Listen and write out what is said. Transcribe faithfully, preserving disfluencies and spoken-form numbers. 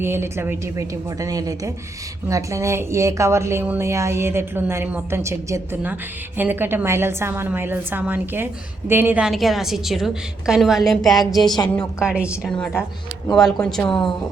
ఏలు ఇట్లా పెట్టి పెట్టి బొటనేలు అయితే ఇంక అట్లనే ఏ కవర్లు ఏమున్నాయా, ఏది ఎట్లుందని మొత్తం చెక్ చేస్తున్నా. ఎందుకంటే మహిళల సామాను మహిళల సామానికే దేని దానికే రాసి ఇచ్చిర్రు. కానీ వాళ్ళు ఏం ప్యాక్ చేసి అన్నీ ఒక్కాడ ఇచ్చిర్రు అనమాట. వాళ్ళు కొంచెం.